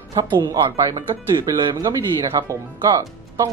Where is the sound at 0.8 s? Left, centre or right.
Right.